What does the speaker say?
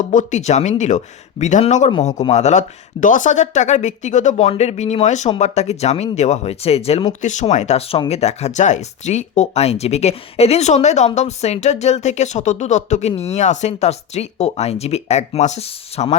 মধ্যবর্তী জামিন দিল বিধাননগর মহকুমা আদালত। 10,000 টাকার ব্যক্তিগত বন্ডের বিনিময়ে সোমবার তাকে জামিন দেওয়া হয়েছে। জেল মুক্তির সময় তার সঙ্গে দেখা যায় স্ত্রী ও আইনজীবীকে। এদিন সন্ধ্যায় দমদম সেন্ট্রাল জেল থেকে শতদ্রু দত্তকে নিয়ে আসেন তার স্ত্রী ও আইনজীবী। এক মাসের সামান্য।